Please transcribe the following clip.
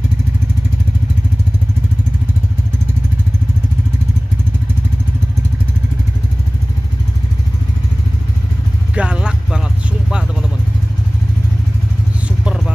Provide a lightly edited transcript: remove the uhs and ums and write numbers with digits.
Galak banget, sumpah teman-teman. Super banget.